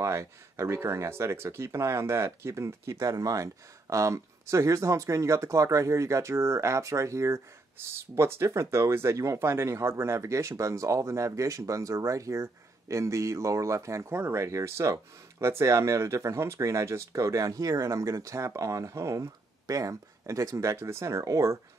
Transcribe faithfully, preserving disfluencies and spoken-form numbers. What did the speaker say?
I, a recurring aesthetic. So keep an eye on that. Keep in, keep that in mind. Um, so here's the home screen. You got the clock right here. You got your apps right here. What's different though is that you won't find any hardware navigation buttons. All the navigation buttons are right here in the lower left-hand corner right here. So let's say I'm at a different home screen. I just go down here and I'm gonna tap on home, bam, and it takes me back to the center. Or